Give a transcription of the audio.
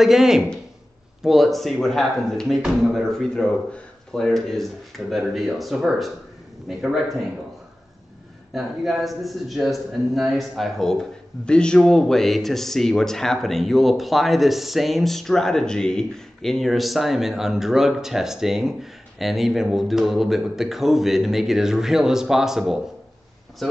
The game? Well, let's see what happens if making a better free throw player is the better deal. So first, make a rectangle. Now, you guys, this is just a nice, I hope, visual way to see what's happening. You'll apply this same strategy in your assignment on drug testing, and even we'll do a little bit with the COVID to make it as real as possible. So